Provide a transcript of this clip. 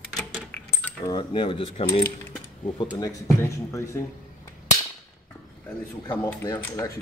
All right, now we just come in, we'll put the next extension piece in, and this will come off now. It actually